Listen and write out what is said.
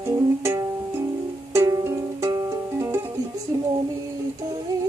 いつもみたい。